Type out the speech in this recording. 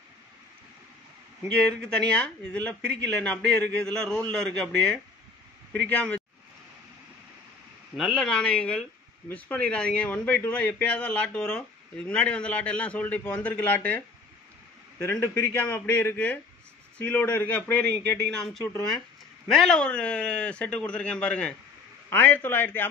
இங்கே இருக்குது தனியாக. இதெல்லாம் பிரிக்கல, அப்படியே இருக்குது. இதெல்லாம் ரோலில் இருக்குது, அப்படியே பிரிக்காமல். நல்ல நாணயங்கள் மிஸ் பண்ணிடாதீங்க. 1/2லாம் எப்பயாவது தான் லாட்டு வரும். இதுக்கு முன்னாடி வந்த லாட்டு எல்லாம் சொல்லிட்டு இப்போ வந்திருக்கு லாட்டு. இது ரெண்டு பிரிக்காமல் அப்படியே இருக்குது, சீலோடு இருக்குது. அப்படியே நீங்கள் கேட்டிங்கன்னா அமுச்சு விட்ருவேன். மேலே ஒரு செட்டு கொடுத்துருக்கேன் பாருங்கள். 1950.